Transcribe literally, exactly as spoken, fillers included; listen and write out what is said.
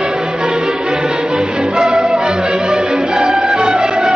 (no speech)